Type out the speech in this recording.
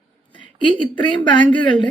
ഈ ഇത്രയും ബാങ്കുകളുടെ